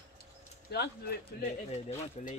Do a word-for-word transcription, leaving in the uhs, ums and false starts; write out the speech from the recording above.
They want to lay, to lay egg. They, they, they want to lay.